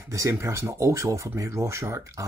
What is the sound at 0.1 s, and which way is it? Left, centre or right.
Speech, right.